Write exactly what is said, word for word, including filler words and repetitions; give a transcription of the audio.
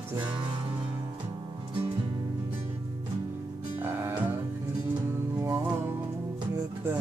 I can walk a